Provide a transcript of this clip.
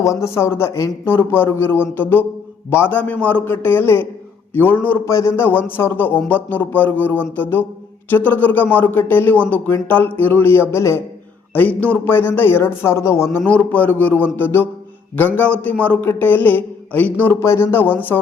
1800 ರೂಪಾಯಿವರೆಗೂ ಇರುವಂಥದ್ದು. ಬಾದಾಮಿ ಮಾರುಕಟ್ಟೆಯಲ್ಲಿ 700 ರೂಪಾಯಿದಿಂದ 1900 ರೂಪಾಯಿವರೆಗೂ ಇರುವಂಥದ್ದು. ಚಿತ್ರದುರ್ಗ ಮಾರುಕಟ್ಟೆಯಲ್ಲಿ ಒಂದು ಕ್ವಿಂಟಾಲ್ ಈರುಳ್ಳಿಯ ಬೆಲೆ 500 ರೂಪಾಯಿದಿಂದ 2100 ರೂಪಾಯಿವರೆಗೂ ಇರುವಂಥದ್ದು. ಗಂಗಾವತಿ ಮಾರುಕಟ್ಟೆಯಲ್ಲಿ 500 ರೂಪಾಯಿದಿಂದ ಒಂದು ಸಾವಿರದ.